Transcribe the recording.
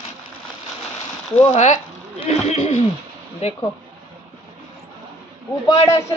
वो है देखो उपाड़ा।